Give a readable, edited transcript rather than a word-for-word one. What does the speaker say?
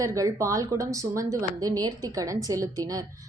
பக்தர்கள் பால்குடம் சுமந்து வந்து நேர்த்திக்கடன் செலுத்தினர்.